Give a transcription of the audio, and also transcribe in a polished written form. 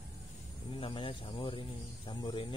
Ini namanya jamur ini. Jamur ini.